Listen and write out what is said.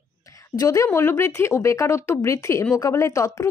যদিও মূল্যবৃদ্ধি ও বেকারত্ব বৃদ্ধি মোকাবেলায় তৎপরতা।